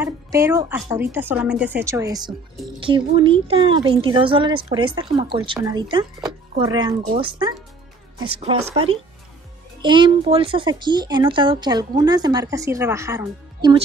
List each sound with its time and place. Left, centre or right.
0.0 s speech: centre
9.8 s speech: centre